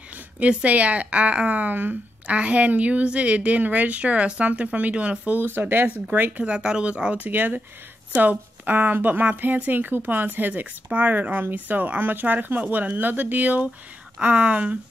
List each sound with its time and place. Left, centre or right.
0.4 s a woman's voice: right
6.4 s a woman's voice: centre
7.2 s a woman's voice: right